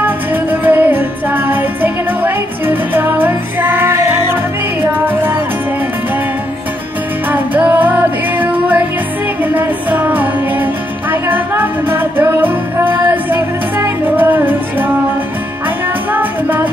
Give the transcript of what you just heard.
To the riptide, taken away to the dark side. I wanna be your left hand man. I love you when you're singing that song, and I got a lump in my throat 'cause you're gonna sing the words wrong. I got a lump in my